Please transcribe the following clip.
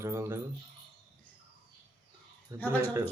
সকাল দেখো। সকাল সকাল।